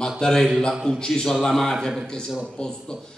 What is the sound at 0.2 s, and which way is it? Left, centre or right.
A man's voice, centre.